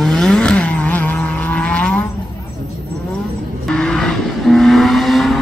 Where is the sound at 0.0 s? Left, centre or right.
Centre.